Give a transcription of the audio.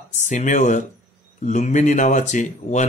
सीमेवर लुंबिनी नावाचे वन.